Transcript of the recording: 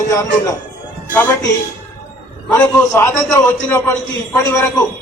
ఉన్నారు. కాబట్టి మనకు స్వాతంత్రం వచ్చినప్పటి నుంచి ఇప్పటి వరకు.